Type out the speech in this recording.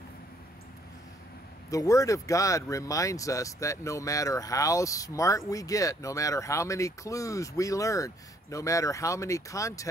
The Word of God reminds us that no matter how smart we get, no matter how many clues we learn, no matter how many